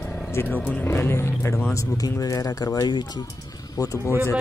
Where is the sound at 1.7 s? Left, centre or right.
Left.